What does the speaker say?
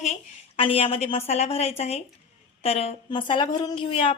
आहे आणि यामध्ये मसाला भरायचा आहे. तर मसाला भरून घेऊया.